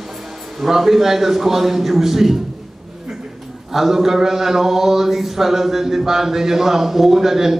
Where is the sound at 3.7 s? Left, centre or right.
Centre.